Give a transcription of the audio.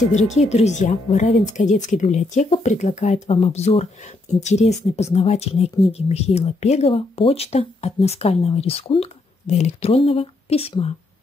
Дорогие друзья, Варавинская детская библиотека предлагает вам обзор интересной познавательной книги Михаила Пегова «Почта от наскального рисунка до электронного письма».